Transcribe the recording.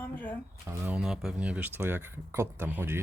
Że Ale ona pewnie, wiesz co, jak kot tam chodzi,